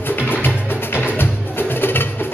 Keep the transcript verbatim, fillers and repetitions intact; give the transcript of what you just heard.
(no speech)